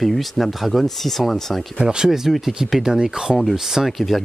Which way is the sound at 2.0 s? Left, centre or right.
Centre.